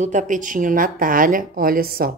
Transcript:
Do tapetinho Natália, olha só.